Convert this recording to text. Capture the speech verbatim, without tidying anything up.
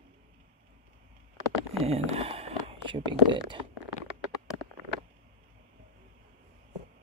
And it should be good.